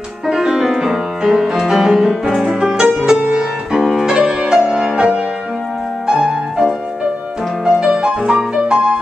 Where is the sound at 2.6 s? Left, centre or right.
Centre.